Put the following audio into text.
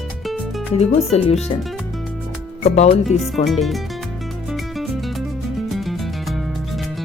ఇదిగో సొల్యూషన్. ఒక బౌల్ తీసుకోండి.